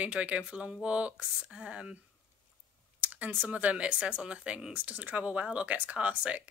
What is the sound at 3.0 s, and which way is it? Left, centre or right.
Speech, right.